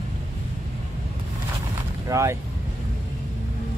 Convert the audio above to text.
Rồi.